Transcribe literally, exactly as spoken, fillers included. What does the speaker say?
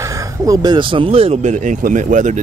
A little bit of some little bit of inclement weather today.